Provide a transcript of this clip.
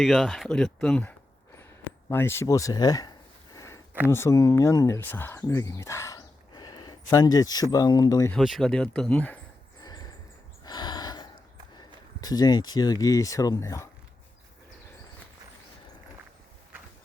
제가 어렸던 만 15세 문송면 열사 묘역입니다. 산재 추방운동의 효시가 되었던 투쟁의 기억이 새롭네요.